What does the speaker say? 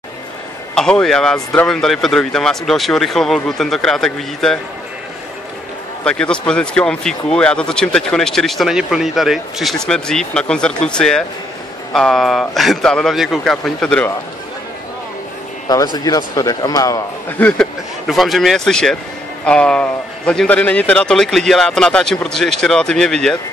Ahoj, já vás zdravím, tady Pedro, vítám vás u dalšího rychlovlogu, tentokrát, jak vidíte, tak je to z plzeňského amfíku, já to točím teď ještě, když to není plný tady, přišli jsme dřív na koncert Lucie a táhle na mě kouká paní Pedrová. Táhle sedí na schodech a mává. Doufám, že mě je slyšet. A zatím tady není teda tolik lidí, ale já to natáčím, protože ještě relativně vidět.